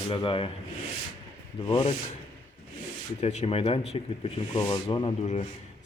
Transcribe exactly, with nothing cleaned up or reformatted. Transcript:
Виглядає дворик, дитячий майданчик, відпочинкова зона, дуже.